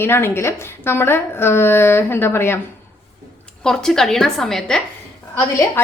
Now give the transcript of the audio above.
ആണെങ്കിൽ നമ്മൾ എന്താ പറയുക, കുറച്ച് കഴിയണ സമയത്ത് അതിൽ